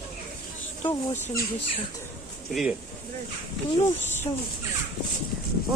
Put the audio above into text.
180. Привет. Ну все.